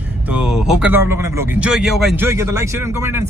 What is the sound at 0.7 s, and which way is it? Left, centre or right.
A man's voice, centre.